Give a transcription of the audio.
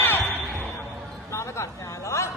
รอไปก่อน อย่าร้อง